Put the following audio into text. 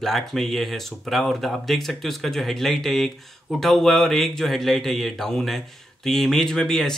Black में ये है सुप्रा और आप देख सकते हो इसका जो हेडलाइट है एक उठा हुआ है और एक जो हेडलाइट है ये डाउन है। तो ये इमेज में भी ऐसी।